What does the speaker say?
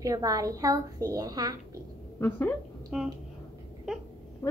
Your body healthy and happy. Mm-hmm.